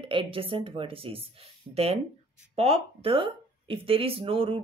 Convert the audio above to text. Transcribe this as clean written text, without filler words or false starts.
Adjacent vertices. Then pop the, if there is no root.